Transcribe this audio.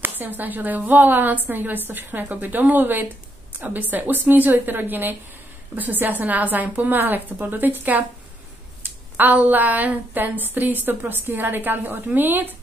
Se jim snažili volat, snažili se to všechno jakoby domluvit, aby se usmířily ty rodiny, aby jsme si zase navzájem pomáhali, jak to bylo doteďka. Ale ten strýc to prostě radikálně odmít.